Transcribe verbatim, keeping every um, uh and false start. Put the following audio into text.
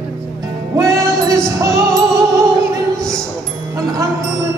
Well, his home is an island.